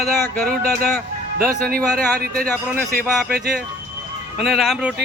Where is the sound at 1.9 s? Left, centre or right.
Centre.